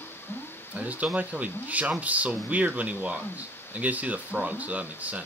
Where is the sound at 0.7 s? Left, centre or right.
Right.